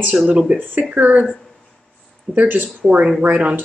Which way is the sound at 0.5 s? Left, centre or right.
Right.